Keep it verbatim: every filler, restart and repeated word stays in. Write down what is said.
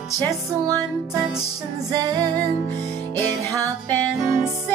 Just one touch and then it happens.